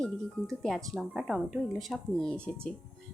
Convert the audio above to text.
এদিকে কিন্তু পেঁয়াজ, লঙ্কা, টমেটো এগুলো সব নিয়ে এসেছে।